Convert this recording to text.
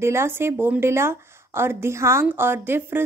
से बोमडिला और दिहांग और दिफ्र